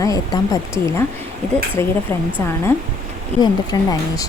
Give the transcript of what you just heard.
എത്താൻ പറ്റിയില്ല. ഇത് ശ്രീയുടെ ഫ്രണ്ട്സാണ്. ഇത് എന്റെ ഫ്രണ്ട് അനീഷ്.